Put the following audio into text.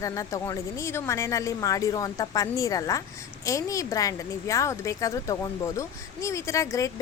ತೊಗೊಂಡಿದ್ದೀನಿ. ಇದು ಮನೆಯಲ್ಲಿ ಮಾಡಿರೋ ಅಂಥ ಪನ್ನೀರಲ್ಲ, ಎನಿ ಬ್ರ್ಯಾಂಡ್ ನೀವು ಯಾವ್ದು ಬೇಕಾದರೂ ತೊಗೊಳ್ಬೋದು. ನೀವು ಈ ಥರ ಗ್ರೇಟ್.